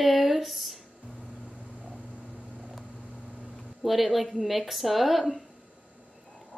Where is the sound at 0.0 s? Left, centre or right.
Centre.